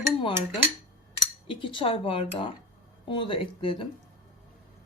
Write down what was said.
Vardı. 2 çay bardağı. Onu da ekledim.